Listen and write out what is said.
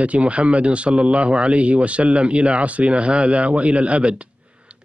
محمد صلى الله عليه وسلم إلى عصرنا هذا وإلى الأبد.